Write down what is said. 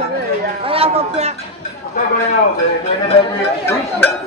Ɔyɛ akɔkora.